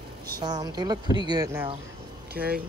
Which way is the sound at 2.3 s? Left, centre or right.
Right.